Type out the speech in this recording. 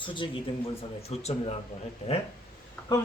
수직 이등분선의 교점이라는 걸 할 때. 그럼